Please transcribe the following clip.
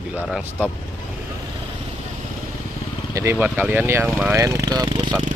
Dilarang stop. Jadi buat kalian yang main ke pusat